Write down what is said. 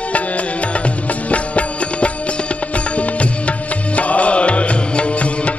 रहना।